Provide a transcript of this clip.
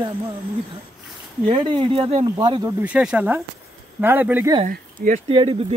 ಮುಗಿತ. ಏಡಿ ಹಿಡಿಯೋದೇನು ಭಾರಿ ದೊಡ್ಡ ವಿಶೇಷ ಅಲ್ಲ. ನಾಳೆ ಬೆಳಿಗ್ಗೆ ಎಷ್ಟು ಏಡಿ ಬಿದ್ದಿ.